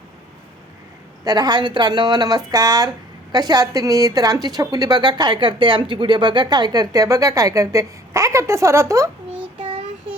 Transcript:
तर हाय मित्रांनो, नमस्कार. कशा आहात तुम्ही? तर आमची छकुली बघा काय करते, आमची गुडे बघा काय करते, बघा काय करते. काय करते स्वरा तू? मी तर.